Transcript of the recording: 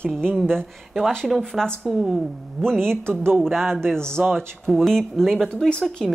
Que linda! Eu acho ele um frasco bonito, dourado, exótico e lembra tudo isso aqui.